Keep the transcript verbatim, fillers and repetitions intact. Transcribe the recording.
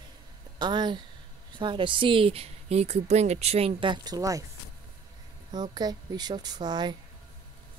I try to see if you could bring a train back to life. Okay, we shall try.